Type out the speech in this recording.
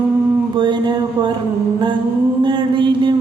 ചുംബനവർണ്ണങ്ങളിലും.